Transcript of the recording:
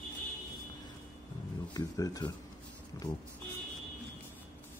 And we'll give that a little.